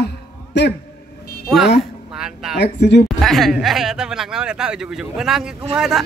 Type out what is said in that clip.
Tab. Wah, ya. Mantap. X7. Eta menang naon eta ujug-ujug menang kumaha eta?